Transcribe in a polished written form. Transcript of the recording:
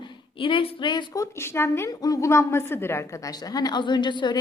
Reskont işlemlerin uygulanmasıdır arkadaşlar. Hani az önce söyledim.